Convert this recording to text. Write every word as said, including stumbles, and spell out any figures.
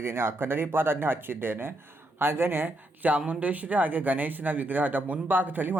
ಕನ್ನಡ ದೀಪಾರಾಧನೆ ಹಚ್ಚಿದ್ದೇನೆ. ಹಾಗೆಯೇ ಚಾಮುಂಡೇಶ್ವರಿ ಹಾಗೆ ಗಣೇಶನ ವಿಗ್ರಹದ ಮುಂಭಾಗದಲ್ಲಿ.